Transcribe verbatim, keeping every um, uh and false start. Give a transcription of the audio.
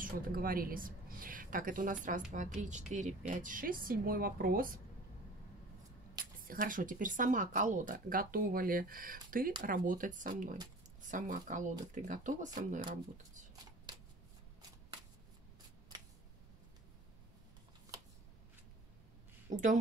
Договорились. Так, это у нас раз, два, три, четыре, пять, шесть. Седьмой вопрос. Хорошо, теперь сама колода. Готова ли ты работать со мной? Сама колода, ты готова со мной работать? Да.